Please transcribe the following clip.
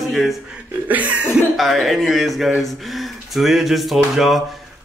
You guys. Alright, anyways, guys, Talia just told y'all.